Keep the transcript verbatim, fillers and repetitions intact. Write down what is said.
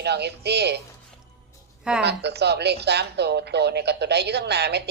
น้อง FC ค่ะ มักตัวสอบเลขสามตัวตัวเนี่ยก็ตัวใดอยู่ทางหน้าแม่